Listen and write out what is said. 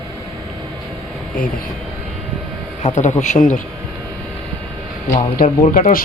এই দেখেন হাতাটা খুব সুন্দর। ওয়াও, এটার বোরকাটাও।